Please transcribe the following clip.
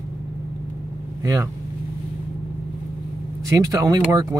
Yeah. Seems to only work